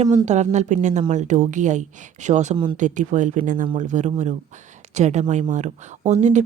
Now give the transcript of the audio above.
ഒന്ന് തളർന്നാൽ പിന്നെ നമ്മൾ രോഗിയായി. ശ്വാസമൊന്ന് തെറ്റിപ്പോയാൽ പിന്നെ നമ്മൾ വെറുമൊരു ജഡമായി മാറും. ഒന്നിൻ്റെ.